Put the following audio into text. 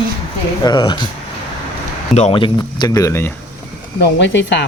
เออ ดองไว้จักเดือนเลยเนี่ย ดองไว้ใส่